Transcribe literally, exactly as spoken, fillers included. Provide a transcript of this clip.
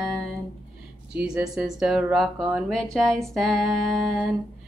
Jesus is the rock on which I stand.